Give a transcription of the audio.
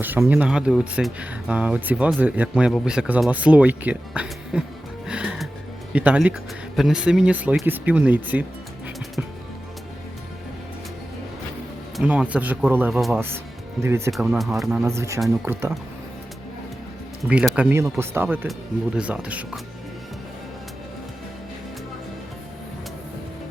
Що мені нагадує оці вази, як моя бабуся казала, слойки. Віталік, принеси мені слойки з півниці. Ну, а це вже королева ваз. Дивіться, яка вона гарна, надзвичайно крута. Біля каміну поставити, буде затишок.